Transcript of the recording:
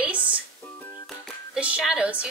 Trace the shadows.